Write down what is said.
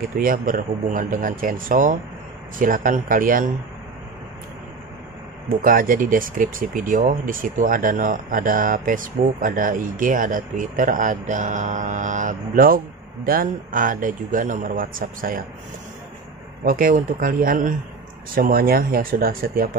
Gitu ya, berhubungan dengan chainsaw, silahkan kalian buka aja di deskripsi video. Di situ ada Facebook, ada IG, ada Twitter, ada blog, dan ada juga nomor WhatsApp saya. Oke, untuk kalian semuanya yang sudah setia.